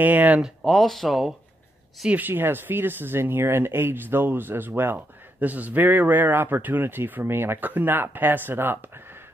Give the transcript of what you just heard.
And also see if she has fetuses in here and age those as well. This is a very rare opportunity for me, and I could not pass it up.